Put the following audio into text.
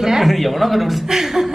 எவனோ கண்டுபிடிச்சு.